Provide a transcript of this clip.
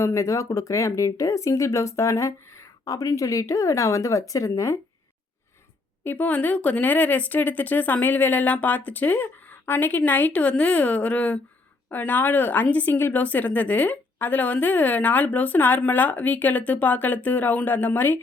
மெதுவாக கொடுக்குறேன் அப்படின்ட்டு, சிங்கிள் ப்ளவுஸ் தானே அப்படின்னு சொல்லிட்டு நான் வந்து வச்சுருந்தேன். இப்போ வந்து கொஞ்ச நேரம் ரெஸ்ட் எடுத்துகிட்டு சமையல் வேலையெல்லாம் பார்த்துட்டு அன்றைக்கி நைட்டு வந்து ஒரு 4 5 சிங்கிள் ப்ளவுஸ் இருந்தது. அதில் வந்து 4 ப்ளவுஸு நார்மலாக வீக்கழுத்து, பாக்கழுத்து, ரவுண்டு அந்த மாதிரி.